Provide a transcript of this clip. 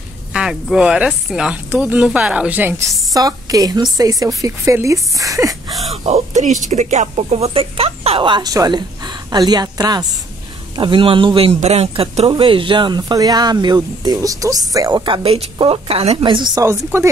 Agora sim, ó, tudo no varal, gente. Só que não sei se eu fico feliz ou triste, que daqui a pouco eu vou ter que catar, eu acho, olha. Ali atrás tá vindo uma nuvem branca trovejando. Falei, ah, meu Deus do céu, acabei de colocar, né? Mas o solzinho, quando